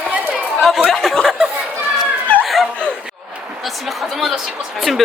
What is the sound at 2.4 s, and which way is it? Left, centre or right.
Laughter, centre.